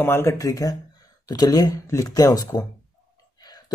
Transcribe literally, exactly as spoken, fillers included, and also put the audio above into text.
कमाल का ट्रिक है, तो चलिए लिखते हैं उसको। तो।